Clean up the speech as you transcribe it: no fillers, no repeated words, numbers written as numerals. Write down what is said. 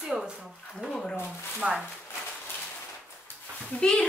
Adoro. Vai. Birra.